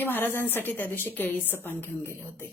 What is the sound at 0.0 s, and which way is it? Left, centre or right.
A woman's voice, left.